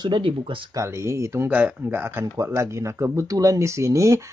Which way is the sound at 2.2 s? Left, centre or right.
Right.